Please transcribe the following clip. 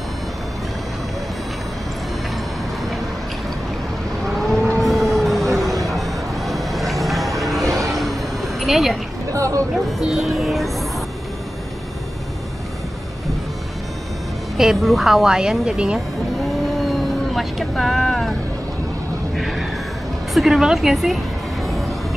Ini aja. Milkies. Kayak Blue Hawaiian jadinya. 맛있겠다. Seger banget gak sih?